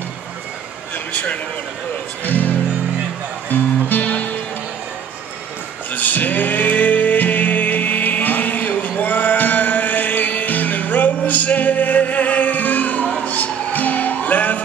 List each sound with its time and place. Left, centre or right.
1.1 s a man's voice: left
3.4 s music: left
5.9 s music: left